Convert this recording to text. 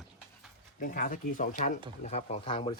เป็นขาสกี2ชั้นนะครับของทางบริ